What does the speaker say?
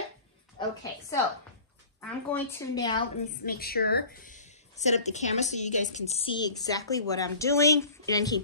Okay, so I'm going to now, let me make sure, set up the camera so you guys can see exactly what I'm doing. And he